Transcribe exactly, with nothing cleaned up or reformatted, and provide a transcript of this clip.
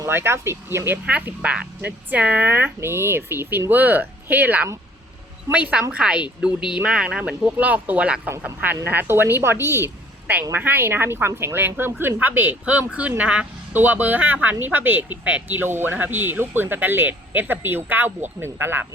ร้อยเก้าสิบ EMS ห้าสิบ บาทนะจ๊ะ นี่สี silver เท่ล้ำ ไม่ซ้ำใครดูดีมากนะ เหมือนพวกรอกตัวหลักสองสามพันนะคะ ตัวนี้ body แต่งมาให้นะคะ มีความแข็งแรงเพิ่มขึ้นผ้าเบรกเพิ่มขึ้นนะคะ ตัวเบอร์ ห้าพัน นี่ผ้าเบรก สิบแปด กิโลนะคะพี่ ลูกปืนสแตนเลส SW เก้าบวกหนึ่งตลับ